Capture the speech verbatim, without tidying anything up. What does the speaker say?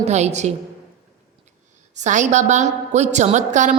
થાય છે. સાંઈબાબા કોઈ ચમત્કાર.